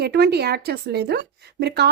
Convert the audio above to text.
ఎటువంటి యాడ్ చేసలేదు. మీరు.